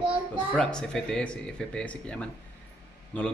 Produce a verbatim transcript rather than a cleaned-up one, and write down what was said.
Los fraps, F T S, F P S que llaman, no los